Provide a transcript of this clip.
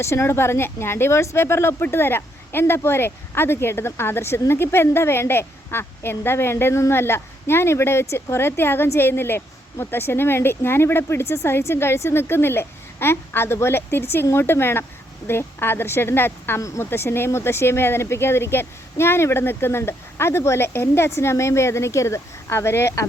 ആദർശനോട് പറഞ്ഞ് ഞാൻ ഡിവോഴ്സ് പേപ്പറിൽ ഒപ്പിട്ട് തരാം, എന്താ പോരെ? അത് കേട്ടതും ആദർശ്, നിനക്കിപ്പോൾ എന്താ വേണ്ടേ? ആ എന്താ വേണ്ടേന്നൊന്നുമല്ല, ഞാനിവിടെ വെച്ച് കുറേ ത്യാഗം ചെയ്യുന്നില്ലേ, മുത്തശ്ശന് വേണ്ടി ഞാനിവിടെ പിടിച്ച് സഹിച്ചും കഴിച്ച് നിൽക്കുന്നില്ലേ, അതുപോലെ തിരിച്ചിങ്ങോട്ടും വേണം. ദേ ആദർശേട്ടന്റെ മുത്തശ്ശനെയും മുത്തശ്ശിയെയും വേദനിപ്പിക്കാതിരിക്കാൻ ഞാനിവിടെ നിൽക്കുന്നുണ്ട്. അതുപോലെ എന്റെ അച്ഛനും അമ്മയും വേദനിക്കരുത്. അവരെ.